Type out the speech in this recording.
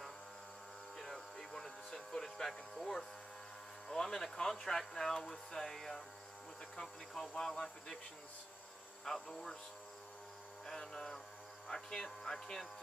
You know, he wanted to send footage back and forth. Oh, I'm in a contract now with a company called Wildlife Addictions Outdoors, and I can't.